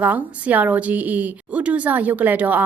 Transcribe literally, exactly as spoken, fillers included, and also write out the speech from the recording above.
င်းဆရာတော်ကြီး၏ဥတုဇရုပ်ကလာပ်တော်။